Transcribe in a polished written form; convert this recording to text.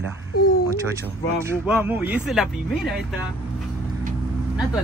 8, 8. Vamos, vamos. Y esa es la primera esta. Nato.